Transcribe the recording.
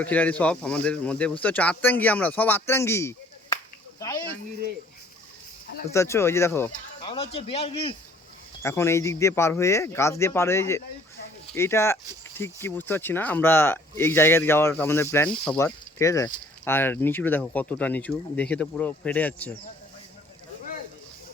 খিলাড়ি সব আমাদের মধ্যে, বুঝতে পারছো? আত্রাঙ্গি, আমরা সব আত্রাঙ্গি, বুঝতে পারছো? ওই যে দেখো, এখন এই দিক দিয়ে পার হয়ে, গাছ দিয়ে পার হয়ে যে এইটা ঠিক কি বুঝতে পারছি না। আমরা এই জায়গায় যাওয়ার আমাদের প্ল্যান সবার, ঠিক আছে? আর নিচুটা দেখো কতটা নিচু, দেখে তো পুরো ফেটে যাচ্ছে।